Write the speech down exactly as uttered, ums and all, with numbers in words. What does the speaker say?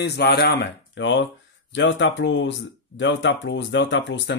Zvládáme, jo. Delta plus, delta plus, delta plus, ten.